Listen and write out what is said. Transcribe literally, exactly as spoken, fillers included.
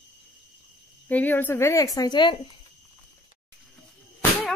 Baby also very excited.